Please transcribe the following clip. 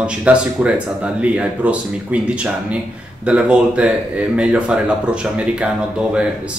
Ci dà sicurezza da lì ai prossimi 15 anni. Delle volte è meglio fare l'approccio americano dove si